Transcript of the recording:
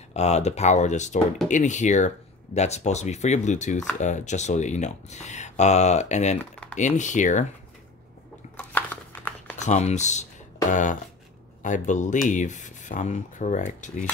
The power that's stored in here, that's supposed to be for your Bluetooth, just so that you know. And then in here comes, I believe, if I'm correct, these